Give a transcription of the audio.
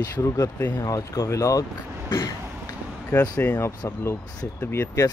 शुरू करते हैं आज का व्लॉग। कैसे हैं आप सब लोग? से तबीयत कैसे?